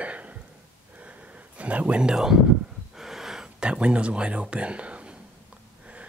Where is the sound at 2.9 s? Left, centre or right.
Centre; by 5.2 s right.